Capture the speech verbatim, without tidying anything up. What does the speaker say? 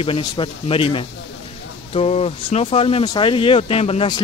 बनिस्बत मरी में। तो स्नोफॉल में मसाइल ये होते हैं, बंदा।